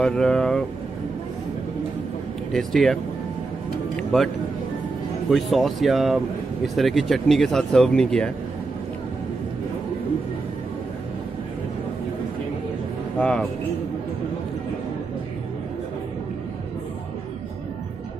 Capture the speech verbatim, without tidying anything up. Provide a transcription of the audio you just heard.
और टेस्टी है, बट कोई सॉस या इस तरह की चटनी के साथ सर्व नहीं किया है। हाँ।